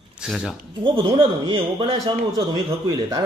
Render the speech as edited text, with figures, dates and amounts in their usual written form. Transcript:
这个叫。我不懂这东西，我本来想着这东西可贵了，但是。